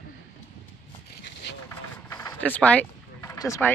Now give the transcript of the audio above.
Just wait. Just wait.